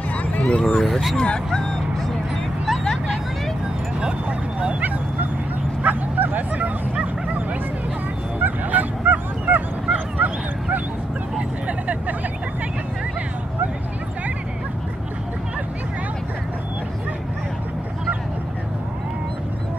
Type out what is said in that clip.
A little reaction.